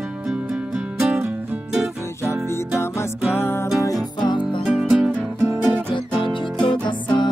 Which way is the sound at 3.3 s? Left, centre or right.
Left.